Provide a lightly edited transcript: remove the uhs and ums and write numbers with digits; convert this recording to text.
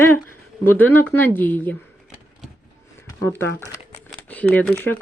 Будинок надії. Отак. Следующая.